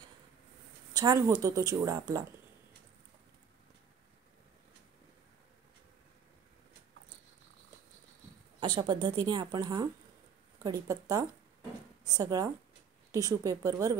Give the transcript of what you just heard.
छान होतो तो चिवडा आपला. अशा पद्धतीने आपण हा कढीपत्ता सगळा टिश्यू पेपरवर.